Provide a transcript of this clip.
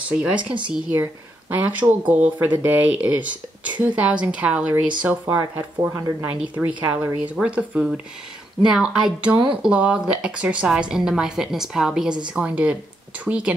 So you guys can see here, my actual goal for the day is 2,000 calories. So far, I've had 493 calories worth of food. Now, I don't log the exercise into MyFitnessPal because it's going to tweak and